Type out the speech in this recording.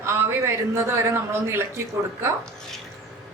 ആവി വരുന്നത് വരെ നമ്മളൊന്ന് ഇളക്കി കൊടുക്കുക.